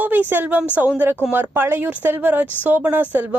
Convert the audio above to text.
Kovai Selvam, Soundarakumar, Pazhaiyur Selvaraj, Shobana Selvam.